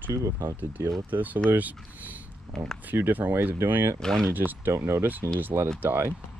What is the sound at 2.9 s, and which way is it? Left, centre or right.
Speech, right.